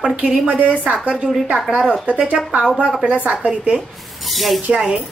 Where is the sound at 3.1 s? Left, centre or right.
Right.